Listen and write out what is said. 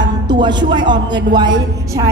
ตัวช่วยออมเงินไว้ใช้